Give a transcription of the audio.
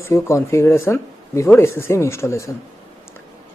Few configuration before SCCM installation.